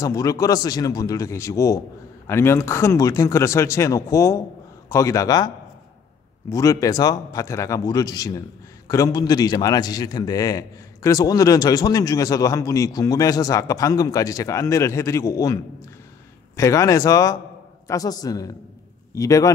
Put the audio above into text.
물을 끌어 쓰시는 분들도 계시고, 아니면 큰 물탱크를 설치해 놓고 거기다가 물을 빼서 밭에다가 물을 주시는 그런 분들이 이제 많아지실 텐데, 그래서 오늘은 저희 손님 중에서도 한 분이 궁금해 하셔서 아까 방금까지 제가 안내를 해드리고 온 배관에서 따서 쓰는 이 배관.